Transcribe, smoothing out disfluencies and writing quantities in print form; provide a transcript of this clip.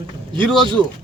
ఈరోజు.